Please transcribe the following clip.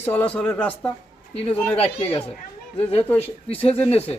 চলাচলের রাস্তা তিনজনে রাখিয়ে গেছে, যে যেহেতু পিছিয়ে যে নেছে।